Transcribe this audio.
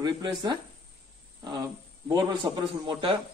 Replace the borewell submersible motor.